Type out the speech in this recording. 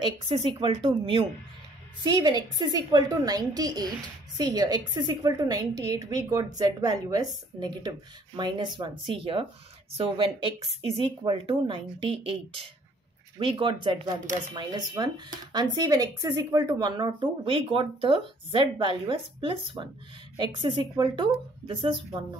X is equal to mu. See, when x is equal to 98, see here, x is equal to 98, we got z value as negative -1. See here. So when x is equal to 98, we got z value as -1. And see, when x is equal to 102, we got the z value as +1. X is equal to, this is 1.